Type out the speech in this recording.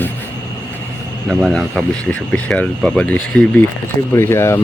Naman ang Kabisnes Official, Papa Dins TV. At siyempre sa